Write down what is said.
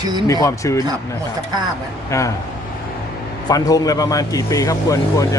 ชื้น มีความชื้น ครับหมด นะครับ สภาพอะ ฟันธงเลยประมาณกี่ปีครับควรจะ